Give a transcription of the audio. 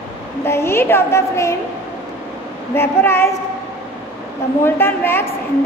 The heat of the flame vaporized the molten wax in